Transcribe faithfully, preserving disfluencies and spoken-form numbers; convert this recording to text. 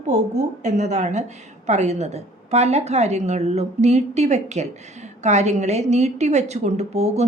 പോകൂ എന്നതാണ് പറയുന്നത്. പല കാര്യങ്ങളിലും നീട്ടിവെക്കൽ, കാര്യങ്ങളെ നീട്ടിവെച്ചു കൊണ്ട് പോകുന്ന.